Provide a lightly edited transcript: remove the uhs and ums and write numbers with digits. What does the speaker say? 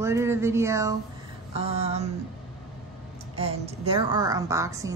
Uploaded a video, and there are unboxings.